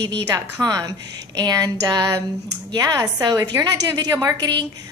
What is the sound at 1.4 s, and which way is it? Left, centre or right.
A woman's voice, right.